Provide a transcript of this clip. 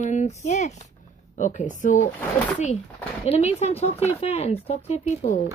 Yes. Okay, so let's see. In the meantime, talk to your fans. Talk to your people.